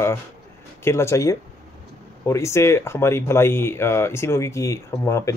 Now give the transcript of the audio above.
खेलना चाहिए और इससे हमारी भलाई इसी में होगी कि हम वहाँ पर।